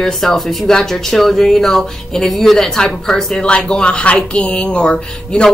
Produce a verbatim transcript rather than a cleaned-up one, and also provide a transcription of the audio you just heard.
Yourself. If you got your children, you know, and if you're that type of person like going hiking or, you know,